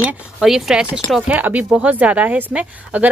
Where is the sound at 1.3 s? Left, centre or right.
Right.